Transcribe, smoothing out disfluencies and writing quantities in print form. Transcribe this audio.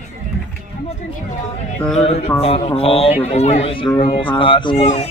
Third and final call for boys and girls high school.